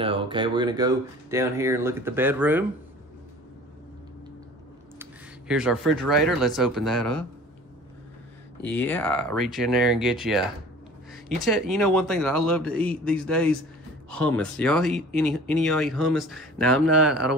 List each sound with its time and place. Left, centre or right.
0.0 s speech: centre
5.5 s speech: centre
8.6 s speech: centre